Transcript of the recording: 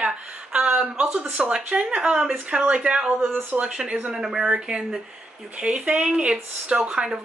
Also the selection is kind of like that, although the selection isn't an American UK thing. It's still kind of